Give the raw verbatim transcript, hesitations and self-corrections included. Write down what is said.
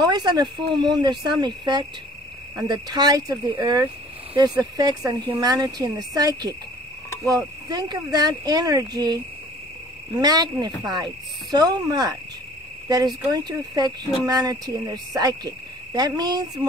Always on a full moon, there's some effect on the tides of the earth. There's effects on humanity and the psychic. Well, think of that energy magnified so much that it's going to affect humanity and their psychic. That means